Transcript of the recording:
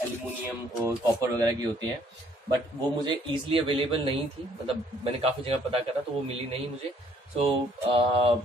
Aluminium और copper वगैरह की होती हैं, बट वो मुझे ईजिली अवेलेबल नहीं थी। मतलब मैंने काफ़ी जगह पता करा तो वो मिली नहीं मुझे। सो।